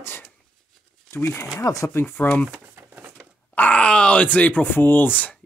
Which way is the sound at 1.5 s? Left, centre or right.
Left.